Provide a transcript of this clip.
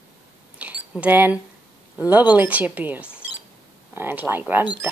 Then Lobelice appears. And like, what the